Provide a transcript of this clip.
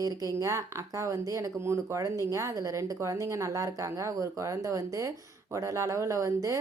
இருக்கீங்க. அக்கா வந்து எனக்கு 3 குழந்தைங்க. அதில் 2 குழந்தைங்க நல்லா இருக்காங்க. ஒரு குழந்தை வந்து உடல் அளவில் வந்து.